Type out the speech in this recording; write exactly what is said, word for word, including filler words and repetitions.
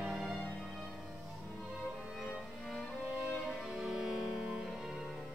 (no speech)